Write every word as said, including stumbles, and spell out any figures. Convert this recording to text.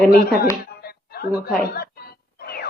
নেই থাকে চুমু খায়।